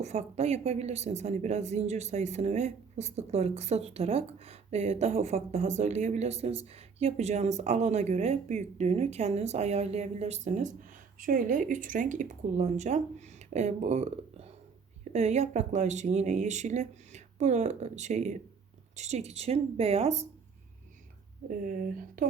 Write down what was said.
Ufak da yapabilirsiniz. Hani biraz zincir sayısını ve fıstıkları kısa tutarak daha ufak da hazırlayabilirsiniz. Yapacağınız alana göre büyüklüğünü kendiniz ayarlayabilirsiniz. Şöyle 3 renk ip kullanacağım. Bu yapraklar için yine yeşili, bu çiçek için beyaz.